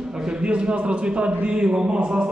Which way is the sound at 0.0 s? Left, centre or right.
Centre.